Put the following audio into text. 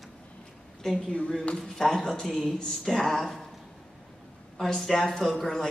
Thank you, Ruth, faculty, staff. Our staff folk are like